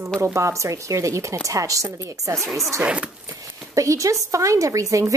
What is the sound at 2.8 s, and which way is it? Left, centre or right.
Speech, centre.